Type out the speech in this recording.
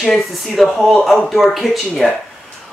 Chance to see the whole outdoor kitchen yet.